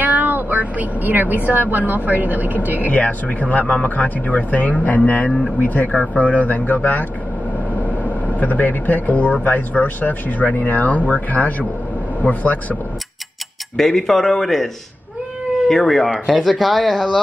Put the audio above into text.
Now, or if we, you know, we still have one more photo that we could do. Yeah, so we can let Mama Conti do her thing, and then we take our photo, then go back for the baby pic, or vice versa if she's ready now. We're casual, we're flexible. Baby photo it is. Here we are. Hezekiah, hello.